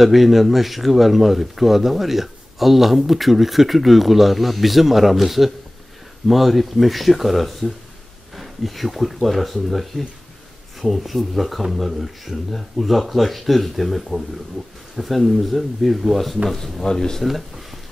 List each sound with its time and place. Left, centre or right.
0.0 s speech: centre
16.8 s speech: centre
17.2 s speech: centre